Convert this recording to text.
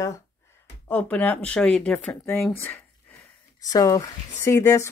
Open up and show you different things. So see this